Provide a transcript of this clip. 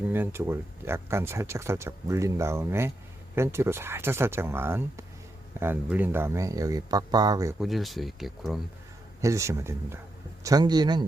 뒷면 쪽을 약간 살짝살짝 물린 다음에 펜치로 살짝살짝만 물린 다음에 여기 빡빡하게 꽂을 수 있게끔 해주시면 됩니다. 전기는.